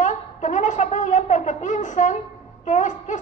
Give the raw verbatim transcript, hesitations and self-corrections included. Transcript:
Que no nos apoyan porque piensan que es que.